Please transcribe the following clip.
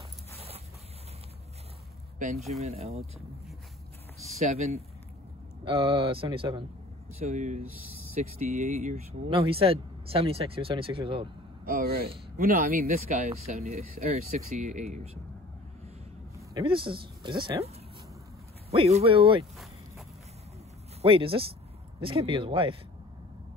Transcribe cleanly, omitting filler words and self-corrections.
Benjamin Elton. 7. 77. So he was 68 years old? No, he said 76. He was 76 years old. Oh, right. Well, no, I mean, this guy is 70 or 68 years old. Maybe this is... Is this him? Wait, wait, wait, wait. Wait, is this... This can't be his wife.